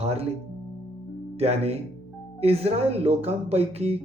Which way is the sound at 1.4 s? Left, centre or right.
Right.